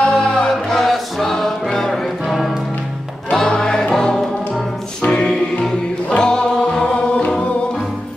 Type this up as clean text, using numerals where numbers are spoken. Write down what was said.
God bless America, my home, sweet home.